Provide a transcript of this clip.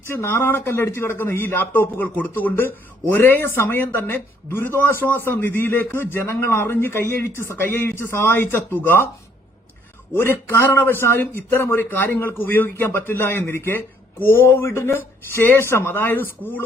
നാറാണക്കല്ലടിച്ച് കിടക്കുന്ന ഈ ലാപ്ടോപ്പുകൾ കൊടുത്തുകൊണ്ട് ഒരേ സമയം തന്നെ ദുരിതാശ്വാസ നിധിയിലേക്ക് ജനങ്ങൾ അറിഞ്ഞ് കൈയഴിച്ച് സഹായിച്ച തുക ഒരു കാരണവശാലും ഇത്തരം ഒരു കാര്യങ്ങൾക്ക് ഉപയോഗിക്കാൻ പറ്റില്ല എന്നിരിക്കെ കോവിഡിന് ശേഷം, അതായത് സ്കൂൾ